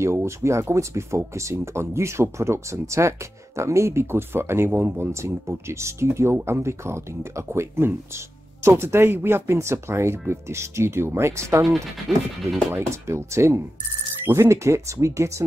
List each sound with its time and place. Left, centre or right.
0.0 s speech: right
12.7 s speech: right